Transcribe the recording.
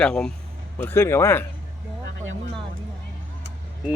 ครับผมเมื่อคืนกับว่า บ่ก่อนนี้มาที่ไหน